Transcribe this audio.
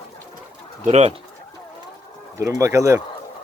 Durun. Durun bakalım.